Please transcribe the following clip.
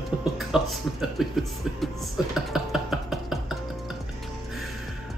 Look how smelly this is.